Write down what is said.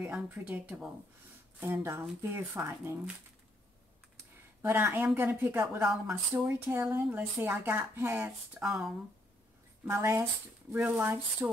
Unpredictable and very frightening. But I am going to pick up with all of my storytelling. Let's see, I got past my last real life story.